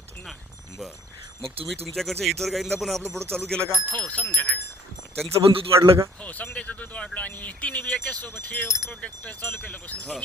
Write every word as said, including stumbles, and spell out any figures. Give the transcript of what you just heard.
नाही. बरं, मग तुम्ही तुमच्याकडच्या इतर गायींना पण आपलं प्रोडक्ट चालू केलं का? हो, समजा काय. त्यांचं पण दूध वाढलं का? हो, समजायचं दूध वाढलं आणि तिन्ही बी एकाच सोबत हे प्रोडक्ट चालू केल्यापासून.